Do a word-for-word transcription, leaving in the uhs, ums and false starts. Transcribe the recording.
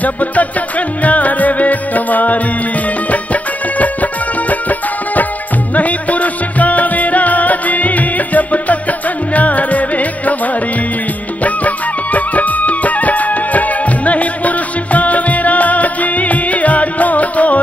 जब तक कन्या रेवे कंवारी, नहीं पुरुष का वेराजी। जब तक कन्या रेवे कंवारी, नहीं पुरुष का वेराजी। आठों।